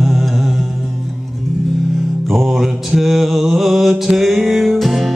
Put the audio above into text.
Gonna tell a tale.